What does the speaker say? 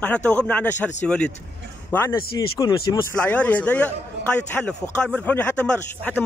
إحنا تو غبنا عندنا شهر سي وليد، وعندنا سي شكون، سي منصف العياري هذايا قاعد يتحلف وقال ما ربحوني حتى marche حتى.